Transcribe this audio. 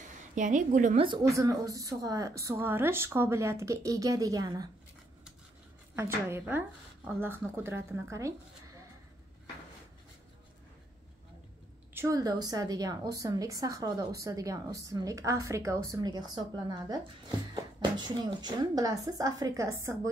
Ya'ni gulimiz o'zini o'zi sug'orish qobiliyatiga ega degani. Ajoyib, a? Allohning qudratini qarang. Cho'lda o'sadigan o'simlik, sahroda o'sadigan o'simlik, Afrika o'simligi hisoblanadi. Shuning uchun bilasiz, Afrika issiq.